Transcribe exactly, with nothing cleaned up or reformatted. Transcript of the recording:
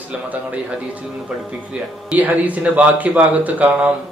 വസല്ലമ തങ്ങളുടെ ഈ ഹദീസിൽ നിന്ന് പഠിപ്പിക്കുകയാണ്. ഈ ഹദീസിന്റെ ബാക്കി ഭാഗത്ത് കാണാം.